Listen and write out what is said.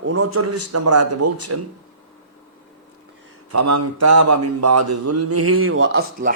39 নম্বর আয়াতে বলছেন, ফামান তাবা মিন বাদি যুলমিহি ওয়া আসলাহা।